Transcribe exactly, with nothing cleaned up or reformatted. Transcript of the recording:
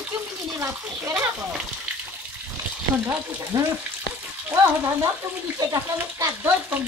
Que o menininho lá cheirava. Não, não, não, que o menino chega lá, eu vou ficar doido com